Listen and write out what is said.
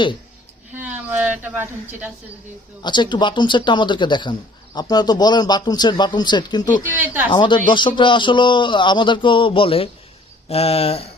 হ্যাঁ, আমার একটা বাটন সেট আছে যদি কেউ। আচ্ছা, একটু বাটন সেটটা আমাদেরকে দেখান। আপনারা তো বলেন button set, button set, কিন্তু এটাই তো আছে আমাদের ভাই, দর্শকরা আসলে আমাদেরকেও বলে।